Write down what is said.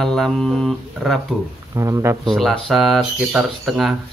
Malam Rabu. Malam Rabu. Selasa sekitar setengah.